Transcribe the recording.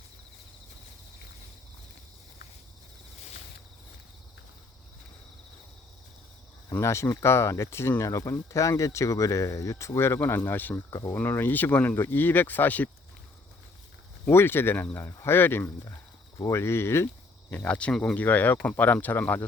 안녕하십니까 네티즌 여러분, 태양계 지구별의 유튜브 여러분 안녕하십니까. 오늘은 25년도 245일째 되는 날 화요일입니다. 9월 2일 아침 공기가 에어컨 바람처럼 아주